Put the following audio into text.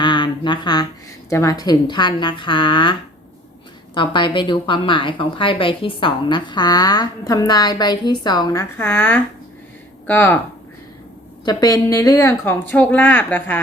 านนะคะ จะมาถึงท่านนะคะ ต่อไปไปดูความหมายของไพ่ใบที่สองนะคะทำนายใบที่สองนะคะ ก็ จะเป็นในเรื่องของโชคลาภนะคะ